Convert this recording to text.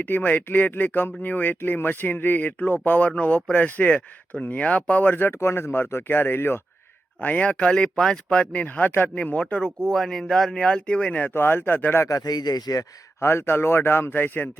સિટીમાં એટલી એટલી કંપનીઓ, એટલી મશીનરી, એટલો પાવરનો વપરાશ છે, તો ન્યા પાવર ઝટકો નથી મારતો ક્યારે. લ્યો, અહીંયા ખાલી 5 5ની 7 7ની મોટરો કૂવાની દારની હાલતી હોય ને તો હાલતા ધડાકા થઈ જાય છે, હાલતા લોડ આમ થાય છે.